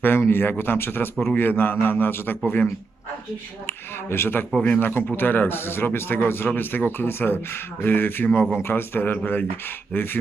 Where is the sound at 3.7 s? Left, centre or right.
Left.